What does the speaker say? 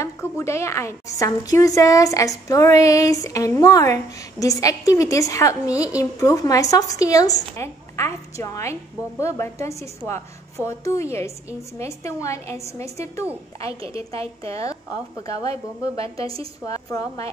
Kebudayaan. Some quizzes, explorers, and more. These activities help me improve my soft skills. And I've joined Bomba Bantuan Siswa for 2 years in semester 1 and semester 2. I get the title of Pegawai Bomba Bantuan Siswa from my